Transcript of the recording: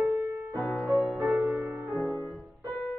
(no speech)